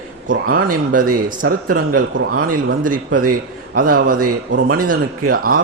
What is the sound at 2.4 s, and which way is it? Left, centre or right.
A man's voice, right.